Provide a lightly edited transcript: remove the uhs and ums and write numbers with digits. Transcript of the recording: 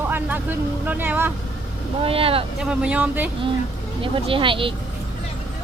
อันเอาขึ้นรถใหญ่วะ บ่ยากหรอก จะไปมายอมติ เดี๋ยวเพิ่นสิให้อีก